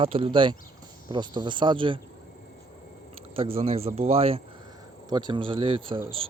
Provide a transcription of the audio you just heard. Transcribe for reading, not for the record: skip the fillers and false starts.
Багато людей просто висаджує, так за них забуває, потім жаліються, що